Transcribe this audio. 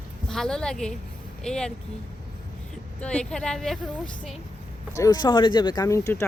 ভালো লাগে এই আর কি। তো এখানে আমি এখন উঠছি। শহরে যাবে, কামিং টু।